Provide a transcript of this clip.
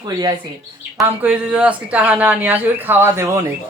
করি আইছে। কাম করে যদি আজকে টাকা না নিয়ে আসি, ওই খাওয়া দেবো নে।